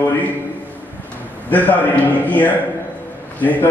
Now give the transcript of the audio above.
وري دلداري ڏني. ڪيئن؟ چيائين ته.